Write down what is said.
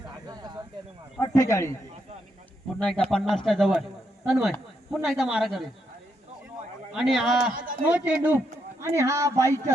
48. पुन्हा एकदा 50च्या जवळ तन्मय पुन्हा एकदा मारा करेल आणि हा नो चेंडू आणि हा बाईच्या.